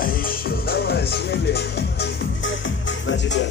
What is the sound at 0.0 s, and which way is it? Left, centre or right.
Music, left.